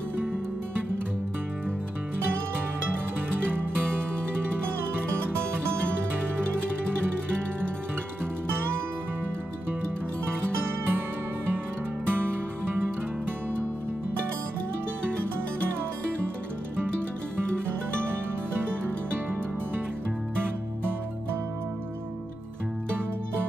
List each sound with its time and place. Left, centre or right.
3.5 s music: right
10.2 s music: right
12.1 s music: right